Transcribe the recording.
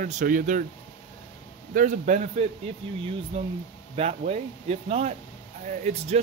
To show you there's a benefit if you use them that way. If not, it's just